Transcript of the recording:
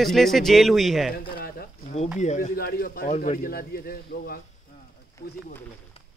इसलिए इसे जेल हुई है। वो भी है और बढ़िया।